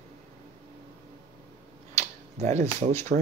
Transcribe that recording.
That is so strange.